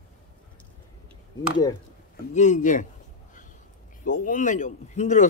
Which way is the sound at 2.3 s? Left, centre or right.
Left.